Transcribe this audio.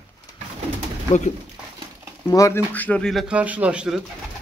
Bakın Mardin kuşlarıyla karşılaştırın.